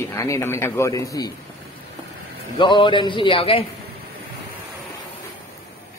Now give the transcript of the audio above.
Nah, ini namanya Golden Sea. Golden Sea ya, oke.